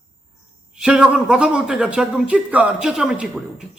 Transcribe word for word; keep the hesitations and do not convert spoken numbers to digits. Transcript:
সে যখন কথা বলতে গেছে, একদম চিৎকার চেঁচামেচি করে উঠেছে।